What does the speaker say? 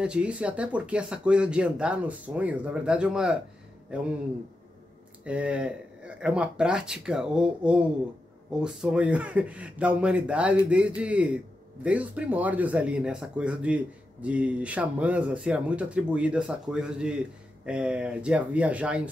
Isso, e até porque essa coisa de andar nos sonhos, na verdade, é uma prática ou sonho da humanidade desde os primórdios ali, né? Essa coisa de xamãs, assim, era muito atribuída essa coisa de viajar em